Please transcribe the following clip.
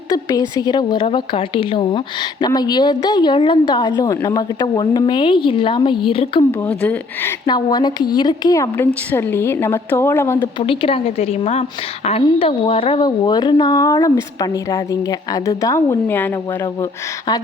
பேசுகிற உறவை காட்டிலும் நம்ம எதை இழந்தாலும் நம்மக்கிட்ட ஒன்றுமே இல்லாமல் இருக்கும்போது நான் உனக்கு இருக்கேன் அப்படின்னு சொல்லி நம்ம தோளை வந்து பிடிக்கிறாங்க தெரியுமா? அந்த உறவை ஒரு நாளும் மிஸ் பண்ணிடாதீங்க. அதுதான் உண்மையான உறவு.